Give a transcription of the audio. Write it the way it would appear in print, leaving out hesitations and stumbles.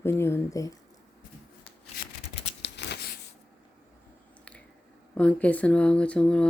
분이온데 왕께서는 왕의 종을.